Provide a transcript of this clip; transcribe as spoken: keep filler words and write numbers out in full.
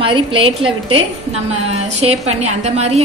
மாதிரி பிளேட்டில் விட்டு நம்ம ஷேப் பண்ணி அந்த மாதிரி.